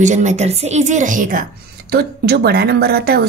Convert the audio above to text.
Division method से easy रहेगा। तो जो बड़ा नंबर रहता है।